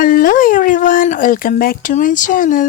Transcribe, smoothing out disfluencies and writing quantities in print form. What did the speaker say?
Hello everyone, welcome back to my channel.